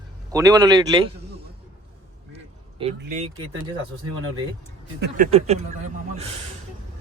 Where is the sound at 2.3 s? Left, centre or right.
Right.